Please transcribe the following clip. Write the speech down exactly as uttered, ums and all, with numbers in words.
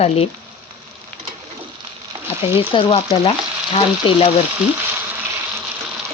आले. आता हे सर्व आपल्याला छान तेलावरती.